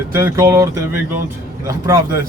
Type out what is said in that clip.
Ten kolor, ten wygląd, naprawdę.